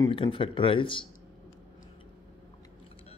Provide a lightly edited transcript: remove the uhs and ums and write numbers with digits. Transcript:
We can factorize.